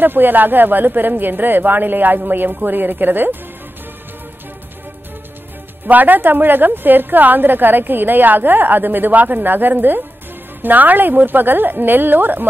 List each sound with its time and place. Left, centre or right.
0.0 s a woman's voice: right
5.9 s a woman's voice: right